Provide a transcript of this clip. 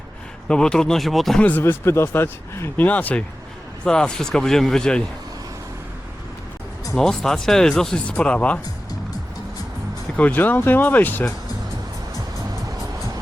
No bo trudno się potem z wyspy dostać inaczej. Zaraz wszystko będziemy wiedzieli. No, stacja jest dosyć sporawa. Tylko gdzie ona tutaj ma wejście?